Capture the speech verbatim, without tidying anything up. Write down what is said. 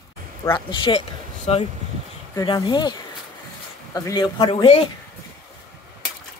We're at the ship, so go down here. Lovely little puddle here.